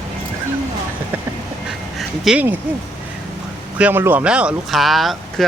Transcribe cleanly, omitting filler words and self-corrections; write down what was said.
จริงเหรอ จริงๆ เครื่องมันหลวมแล้วลูกค้าเครื่อง